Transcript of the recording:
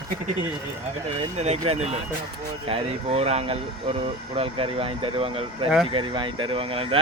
என்ன நினைக்கிறேன்? சரி போறாங்க, ஒரு குடல் கறி வாங்கி தருவாங்க, இறைச்சி கறி வாங்கி தருவாங்க.